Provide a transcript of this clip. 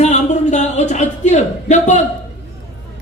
안 부릅니다. 저 뛰어. 몇 번?